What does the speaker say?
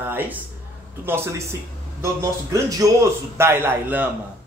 Do nosso grandioso Dalai Lama.